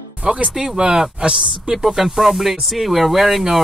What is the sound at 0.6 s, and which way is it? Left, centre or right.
Speech, right.